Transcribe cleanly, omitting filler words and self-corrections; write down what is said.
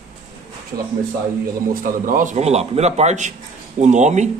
Deixa ela começar aí, ela mostrar no browser. Vamos lá, primeira parte, o nome.